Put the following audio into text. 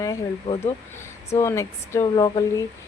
ಹೇಳ್ಬೋದು. So next ವ್ಲಾಗಲ್ಲಿ.